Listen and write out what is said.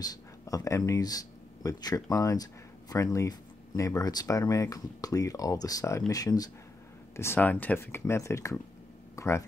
Of enemies with trip mines, Friendly Neighborhood Spider-Man, complete all the side missions, the scientific method, craft.